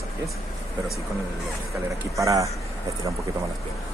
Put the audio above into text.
Pies, pero sí con la escalera aquí para estirar un poquito más las piernas.